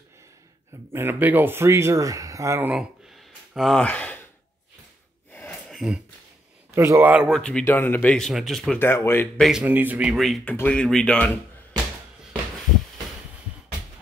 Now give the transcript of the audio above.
And a big old freezer. I don't know. There's a lot of work to be done in the basement. Just put it that way. Basement needs to be completely redone.